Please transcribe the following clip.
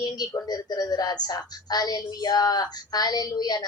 இயங்கிக் கொண்டிருக்கிறது ராஜா. ஹல்லேலூயா, ஹல்லேலூயா.